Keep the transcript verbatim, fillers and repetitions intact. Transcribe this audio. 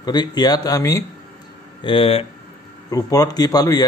গতিকে ইয়াত আমি ওপৰত কি পালোঁ? ইয়াৰ।